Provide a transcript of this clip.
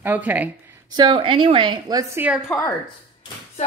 Okay, so anyway, let's see our cards.